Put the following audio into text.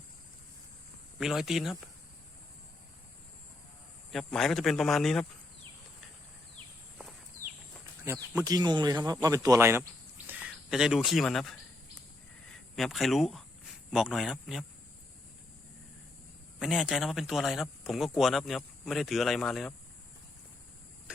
มีรอยตีนครับ เนี่ยหมายก็จะเป็นประมาณนี้ครับ เนี่ยเมื่อกี้งงเลยครับว่าเป็นตัวอะไรนะครับ เดี๋ยวจะดูขี้มันนะครับ เนี่ยใครรู้ บอกหน่อยนะครับเนี่ย ไม่แน่ใจนะว่าเป็นตัวอะไรนะครับ ผมก็กลัวนะครับเนี่ยไม่ได้ถืออะไรมาเลยครับ